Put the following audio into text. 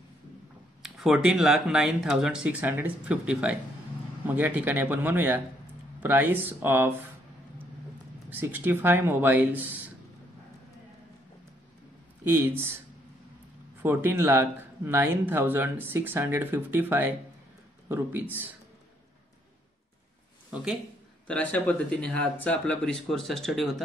14,09,655. मग या ठिकाणी आपण म्हणूया, price of 65 mobiles is ₹14,09,655. Okay, तर अशा पद्धतीने हा आजचा आपला ब्रिज कोर्सचा स्टडी होता.